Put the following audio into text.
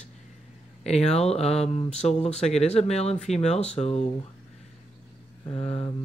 Anyhow, so it looks like it is a male and female, so.